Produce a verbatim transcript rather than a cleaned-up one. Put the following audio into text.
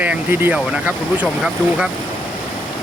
รงทีเดียวนะครับ คุณผู้ชมครับดูครับ